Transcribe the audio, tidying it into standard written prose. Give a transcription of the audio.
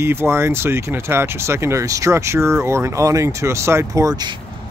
Eave line so you can attach a secondary structure or an awning to a side porch.